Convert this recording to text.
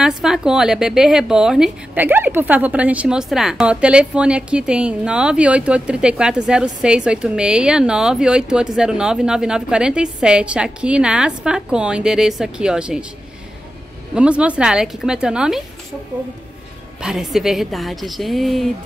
Asfacon, olha, bebê reborn. Pega ali, por favor, pra gente mostrar. Ó, telefone aqui tem 988340686, 988099947. Aqui na Asfacon, endereço aqui, ó, gente. Vamos mostrar aqui, como é teu nome? Socorro. Parece verdade, gente.